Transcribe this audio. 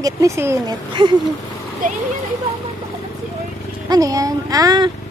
Git ni Sinit. Dahil yan, iba man baka man si Orchid. Ano yan? Ah.